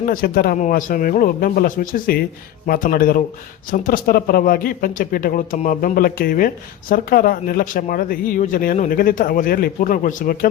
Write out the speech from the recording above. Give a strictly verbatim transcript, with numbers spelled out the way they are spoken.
ಸಿದ್ದರಾಮ ಸ್ವಾಮಿಗಳು ಬೆಂಬಲ ಸೂಚಿಸಿ ಮಾತನಾಡಿದರು. ಸಂತ್ರಸ್ತರ ಪರವಾಗಿ ಪಂಚಪೀಠಗಳು ತಮ್ಮ ಬೆಂಬಲಕ್ಕೆ ಇವೆ. ಸರ್ಕಾರ ನಿರ್ಲಕ್ಷ್ಯ ಮಾಡದೆ ಈ ಯೋಜನೆಯನ್ನು ನಿಗದಿತ ಅವಧಿಯಲ್ಲಿ ಪೂರ್ಣಗೊಳಿಸಬೇಕೆಂದು.